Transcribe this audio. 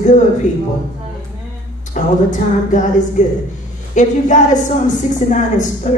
Good, people. All the time, God is good. If you got it, Psalm 69 and